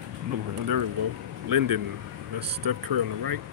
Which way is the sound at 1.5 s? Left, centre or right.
Right.